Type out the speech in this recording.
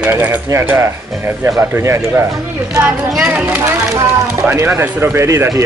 Ya, yang satunya ada, yang satunya fladonya coba. Fladonya rasanya vanila dan stroberi tadi.